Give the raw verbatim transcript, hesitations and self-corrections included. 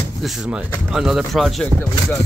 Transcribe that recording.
This is my another project that we've got.